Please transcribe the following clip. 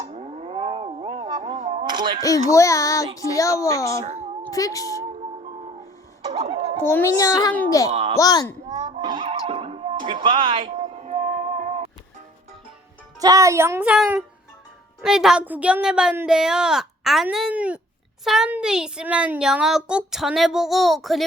Click. 이 뭐야, They take a 귀여워. picture. Picture. 곰인형 한 개. One. Goodbye. 자, 영상을 다 구경해봤는데요. 아는 사람들 있으면 영어 꼭 전해보고 그리고.